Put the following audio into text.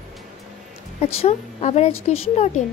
अच्छा, oureducation.in।